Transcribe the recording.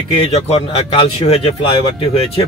থেকে যখন কালশী হয়ে যে ফ্লাইওভারটি হয়েছে,